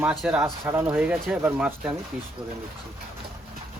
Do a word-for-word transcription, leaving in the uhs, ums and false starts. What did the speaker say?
মাছের আঁশ ছাড়ানো হয়ে গেছে, এবার মাছটা আমি পিস করে নিচ্ছি।